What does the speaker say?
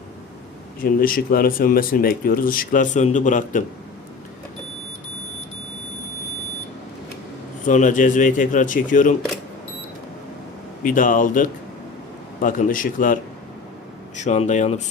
Şimdi ışıkların sönmesini bekliyoruz. Işıklar söndü, bıraktım. Sonra cezveyi tekrar çekiyorum. Bir daha aldık. Bakın ışıklar şu anda yanıp